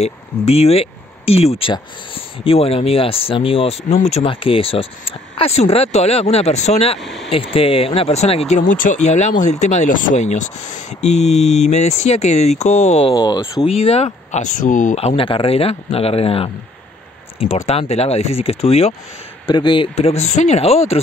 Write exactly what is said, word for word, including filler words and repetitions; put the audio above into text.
Vive y lucha. Y bueno, amigas, amigos, no mucho más que esos. Hace un rato hablaba con una persona, este, una persona que quiero mucho, y hablamos del tema de los sueños. Y me decía que dedicó su vida a, su, a una carrera, una carrera importante, larga, difícil que estudió, pero que, pero que su sueño era otro.